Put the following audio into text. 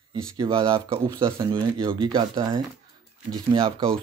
इसके बाद आपका उपसहसंयोजक यौगिक आता है, जिसमें आपका।